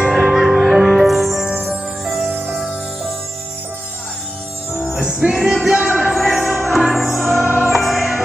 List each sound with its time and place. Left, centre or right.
0.0 s music: centre
4.8 s music: centre
6.1 s music: centre